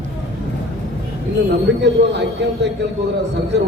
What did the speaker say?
ಇನ್ನು ನಂಬಿಕೆ ದ್ರೋಹ ಅಕ್ಯಂತ ಅಕ್ಯಂತ ಹೋದ್ರೆ ಸರ್ಕಾರ.